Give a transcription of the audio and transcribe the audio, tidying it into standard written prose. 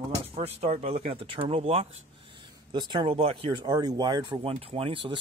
We're going to first start by looking at the terminal blocks. This terminal block here is already wired for 120, so this